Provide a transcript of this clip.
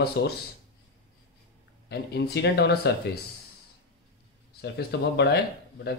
A source and incident on a surface. Surface तो बहुत बड़ा है, but I